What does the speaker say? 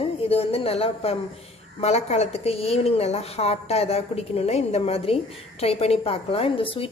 இது வந்து நல்லா இப்போ மழை காலத்துக்கு ஈவினிங் நல்லா ஹாட்டாக ஏதாவது குடிக்கணுன்னா இந்த மாதிரி ட்ரை பண்ணி பார்க்கலாம். இந்த ஸ்வீட்.